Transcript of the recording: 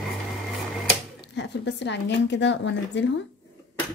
هقفل بس العجان كده وانزلهم.